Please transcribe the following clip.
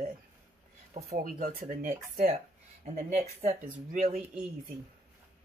Before we go to the next step. And the next step is really easy.